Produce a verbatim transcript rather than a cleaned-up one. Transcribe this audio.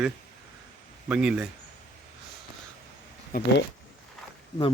ഭംഗിയില്ലേ? അപ്പോൾ.